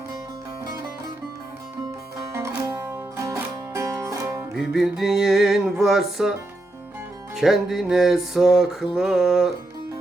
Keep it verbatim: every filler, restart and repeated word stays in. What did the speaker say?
Bir bildiğin varsa kendine sakla.